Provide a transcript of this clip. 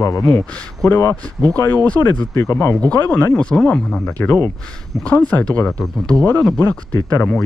ば、もうこれは誤解を恐れずっていうか、まあ誤解も何もそのまんまなんだけど、もう関西とかだと、十和田の部落って言ったらもう。